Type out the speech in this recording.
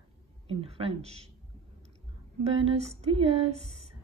In French. Buenos dias.